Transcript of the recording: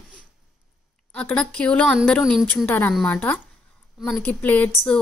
అక్కడ క్యూలో అందరూ నించుంటారనమాట. మనకి ప్లేట్స్.